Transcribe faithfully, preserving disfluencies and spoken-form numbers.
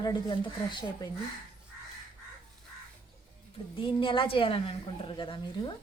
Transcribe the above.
Already అంతా crush అయిపోయింది. ఇప్పుడు దీన్ని ఎలా చేయాలని అనుకుంటారు కదా మీరు.